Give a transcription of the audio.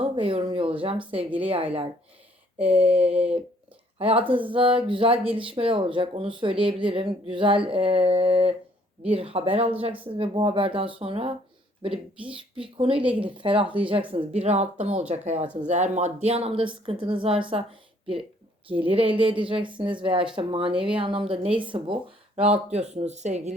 Ve yorumluyor olacağım sevgili yaylar. Hayatınızda güzel gelişmeler olacak, onu söyleyebilirim. Güzel bir haber alacaksınız ve bu haberden sonra böyle bir konuyla ilgili ferahlayacaksınız. Bir rahatlama olacak hayatınızda. Eğer maddi anlamda sıkıntınız varsa bir gelir elde edeceksiniz veya işte manevi anlamda neyse bu, rahatlıyorsunuz sevgili.